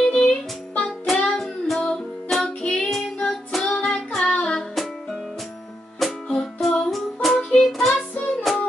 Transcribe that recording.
に摩天楼の木の連れが歩道を浸すの。